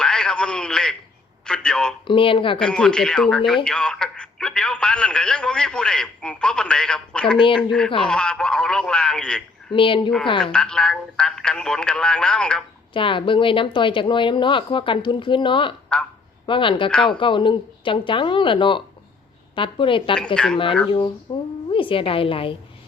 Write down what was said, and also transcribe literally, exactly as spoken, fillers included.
หลายครับมันเลขชุดเดียว แม่นค่ะคันถือกระตุมเลย ชุดเดียวชุดเดียวฟ้านนั่นก็ยังบ่มีผู้ใดเพราะปานใดครับ ก็แม่นอยู่ค่ะ เพราะว่าบ่เอาลงล่างอีก แม่นอยู่ค่ะ ก็ตัดล่างตัดกันบนกันล่างน้ำครับ จ้าเบิ่งไว้น้ำต่อยจากหน่อยน้ำเนาะข้อกันทุนคืนเนาะ ครับ ว่างั้นก็เก้าเก้าหนึ่งจังๆล่ะเนาะตัดผู้ใดตัดก็สิมานอยู่โอ้ยเสียดายหลาย